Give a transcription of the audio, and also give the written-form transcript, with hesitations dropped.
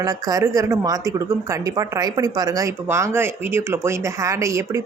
நல்லா கருகருன்னு மாற்றி கொடுக்கும். கண்டிப்பாக ட்ரை பண்ணி பாருங்கள். இப்போ வாங்க வீடியோக்குள்ளே போய் இந்த ஹேர் டை எப்படி